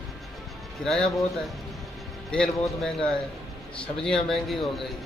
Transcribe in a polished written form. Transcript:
किराया बहुत है, तेल बहुत महंगा है, सब्जियां महंगी हो गई।